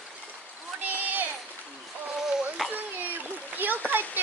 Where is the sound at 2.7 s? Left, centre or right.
Right.